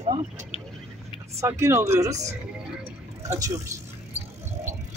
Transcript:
Sakin oluyoruz. Kaçıyoruz.